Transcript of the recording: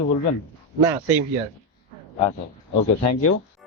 বলবেন? না, same here. আচ্ছা, ওকে, thank you.